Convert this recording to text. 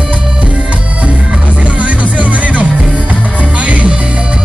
Así la manito, así la manito. Ahí.